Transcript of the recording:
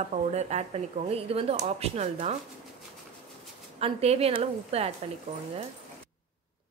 Powder add பண்ணிக்கோங்க. இது வந்து ஆப்ஷனல் தான். அண்ட் தேவையான அளவு உப்பு ஆட் பண்ணிக்கோங்க.